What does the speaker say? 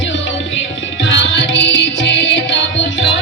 চোখে কাঁদিছে তব।